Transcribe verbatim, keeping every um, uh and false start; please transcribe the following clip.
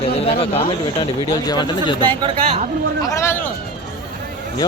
అదేవిధంగా కామెంట్ పెట్టండి, వీడియోలు చేయమంటేనే చేద్దాం.